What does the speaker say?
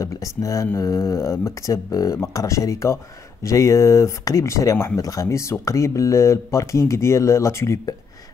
الأسنان، مكتب، مقر شركة، جاي في قريب لشارع محمد الخامس وقريب ال parking ديال La Tulipe.